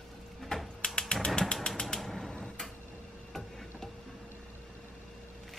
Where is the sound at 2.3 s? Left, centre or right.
Centre.